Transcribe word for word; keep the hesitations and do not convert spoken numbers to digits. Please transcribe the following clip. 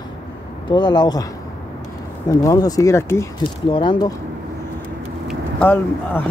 Toda la hoja. Bueno, vamos a seguir aquí explorando. Al,